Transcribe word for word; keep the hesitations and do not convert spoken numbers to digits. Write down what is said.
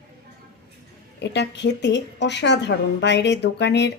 এটা খেতে অসাধারণ, বাইরে দোকানের।